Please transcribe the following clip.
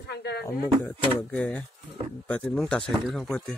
ꯑꯃꯨꯛ ꯀꯩꯅꯣ ꯇꯧꯔꯒꯦ꯫ ꯕꯥꯇꯤꯟ ꯅꯨꯡ ꯇꯥꯁꯟꯈꯤꯕ ꯈꯪꯄꯣꯠꯇꯦ꯫